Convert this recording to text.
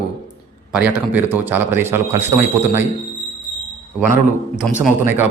పర్యాటకం పేరుతో చాలా ప్రదేశాలు కలుషితమైపోతున్నాయి, వనరులు ధ్వంసం అవుతున్నాయి.